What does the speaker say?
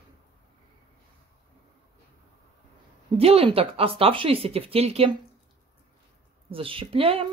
Делаем так оставшиеся тефтельки. Защипляем.